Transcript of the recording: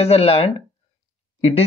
Is a land. It is.